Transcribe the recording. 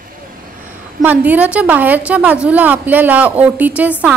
मंदिराच्या बाहेरच्या बाजूला आपल्याला ओटीचे.